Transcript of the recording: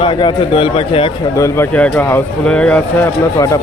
আগে আছে দোয়েল পাখি এক, দোয়েল পাখি এক হাউসফুল হয়ে গেছে আপনার 6টা।